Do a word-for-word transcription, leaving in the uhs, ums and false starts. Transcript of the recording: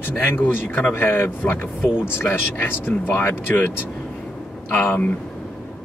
Angles, you kind of have like a Ford slash Aston vibe to it. Um,